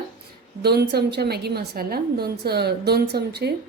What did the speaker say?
2 चमचा मॅगी मसाला, 2 चमचे.